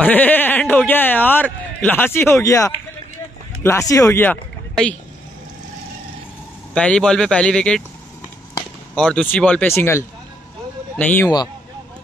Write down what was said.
अरे एंड हो गया यार, क्लासी हो गया, क्लासी हो गया भाई। पहली बॉल पे पहली विकेट और दूसरी बॉल पे सिंगल नहीं हुआ।